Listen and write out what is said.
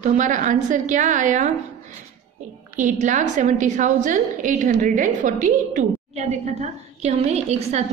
तो हमारा आंसर क्या आया, 8,70,842। क्या देखा था कि हमें एक साथ।